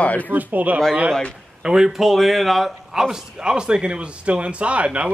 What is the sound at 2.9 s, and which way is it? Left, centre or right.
Speech, centre.